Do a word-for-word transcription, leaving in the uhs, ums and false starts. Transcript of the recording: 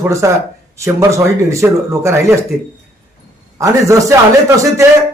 थोडासा शंभर सव्वाशे दीडशे लोक राहिले असतील आणि जसे आले तसे ते.